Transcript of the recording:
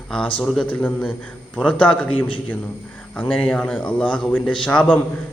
ആ സ്വർഗത്തിൽ നിന്ന് പുറത്താക്കുകയും ചെയ്യുന്നു. അങ്ങനെയാണ് അള്ളാഹുവിന്റെ ശാപം.